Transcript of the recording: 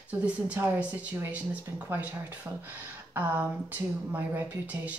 So this entire situation has been quite hurtful to my reputation.